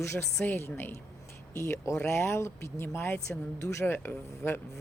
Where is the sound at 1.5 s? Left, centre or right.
Left.